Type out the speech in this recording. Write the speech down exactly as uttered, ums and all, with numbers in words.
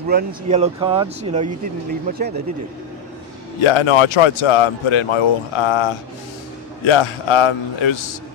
Runs, yellow cards, you know, you didn't leave much out there, did you? Yeah, no, I tried to um, put in my all. Uh, yeah, um, it was.